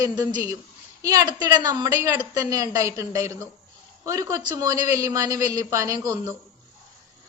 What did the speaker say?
എന്തും ചെയ്യും. ഈ അടുത്തിടെ നമ്മുടെ ഈ അടുത്ത് തന്നെ ഉണ്ടായിട്ടുണ്ടായിരുന്നു, ഒരു കൊച്ചുമോന് വെല്ലിമാനെയും വെല്ലിപ്പാനെയും കൊന്നു.